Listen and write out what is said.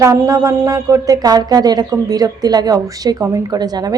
রান্না বান্না করতে কার কার এরকম বিরক্তি লাগে অবশ্যই কমেন্ট করে জানাবেন।